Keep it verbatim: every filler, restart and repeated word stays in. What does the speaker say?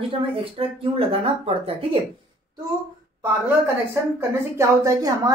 में एक्स्ट्रा क्यों लगाना पड़ता है, ठीक है। तो पैरेलल कनेक्शन करने से क्या होता है कि हमारा।